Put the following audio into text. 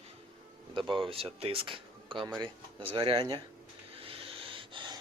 Добавився тиск у камері згоряння.